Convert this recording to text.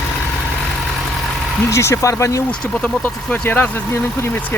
Nigdzie się farba nie łuszczy, bo to motocykl, słuchajcie, raz z rynku niemieckiego.